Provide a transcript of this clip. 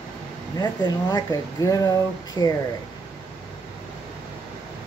Nothing like a good old carrot.